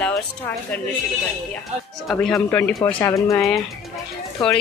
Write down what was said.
और स्टार्ट करना शुरू कर दिया। अभी हम 24/7 में आए हैं। थोड़ी।